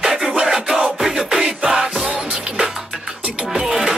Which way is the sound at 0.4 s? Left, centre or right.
Centre.